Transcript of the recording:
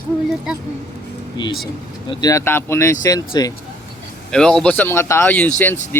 Pulot ako. Piso. Tinatapon na yung cents eh. Ewan ko ba sa mga tao yung cents, di.